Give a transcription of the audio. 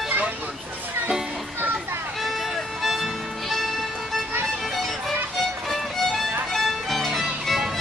Short version. Okay.